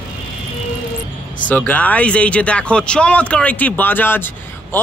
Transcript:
So guys, এই যে দেখো চমৎকার একটি বাজাজ।